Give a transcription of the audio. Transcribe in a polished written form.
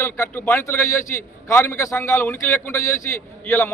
కట్టు బానిసలుగా చేసి కార్మిక సంఘాలు ఉనికి లేకుండా చేసి ఇలా.